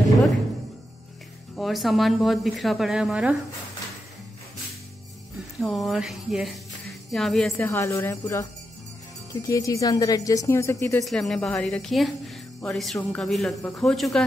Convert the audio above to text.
लगभग, और सामान बहुत बिखरा पड़ा है हमारा। और ये यहाँ भी ऐसे हाल हो रहे हैं पूरा, क्योंकि ये चीज़ें अंदर एडजस्ट नहीं हो सकती तो इसलिए हमने बाहर ही रखी है। और इस रूम का भी लगभग हो चुका।